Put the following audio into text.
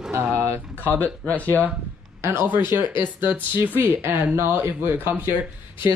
Cupboard right here. And over here is the TV. And now if we come here,